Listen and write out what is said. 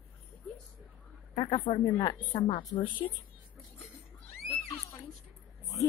Так оформлена сама площадь.